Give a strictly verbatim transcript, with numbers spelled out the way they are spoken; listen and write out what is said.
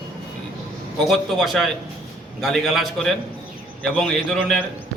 অকথ্য ভাষায় গালিগালাজ করেন এবং এই ধরনের।